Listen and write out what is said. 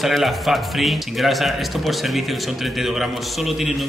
Mozzarella fat free, sin grasa. Esto por servicio, que son 32 gramos, solo tiene